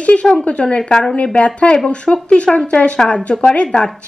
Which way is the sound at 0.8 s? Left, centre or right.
Centre.